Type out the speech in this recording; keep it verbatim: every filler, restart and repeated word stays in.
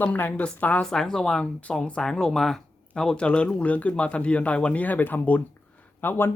ตำแหน่ง The Star แสงสว่างส่องแสงลงมานะครับผมเจริญรุ่งเรืองขึ้นมาทันทีทันใดวันนี้ให้ไปทำบุญ นะวัน